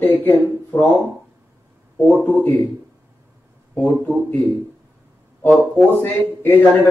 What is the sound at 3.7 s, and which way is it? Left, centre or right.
Speech, left.